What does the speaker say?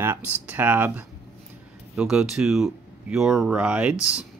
Maps tab. You'll go to Your Rides.